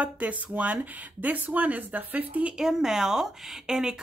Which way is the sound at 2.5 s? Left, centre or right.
Centre.